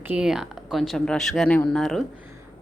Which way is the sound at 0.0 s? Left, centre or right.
Centre.